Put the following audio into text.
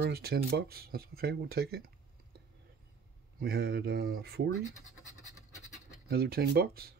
10 bucks. That's okay, we'll take it. We had 40. Another 10 bucks.